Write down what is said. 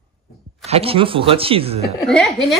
还挺符合气质的。来，来。